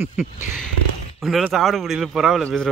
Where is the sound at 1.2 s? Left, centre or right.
Centre.